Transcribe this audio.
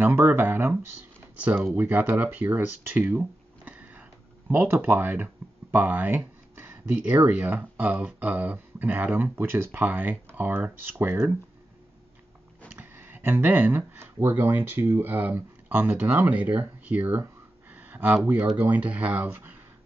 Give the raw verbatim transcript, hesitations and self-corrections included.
Number of atoms, so we got that up here as two, multiplied by the area of uh, an atom, which is pi r squared. And then we're going to, um, on the denominator here, uh, we are going to have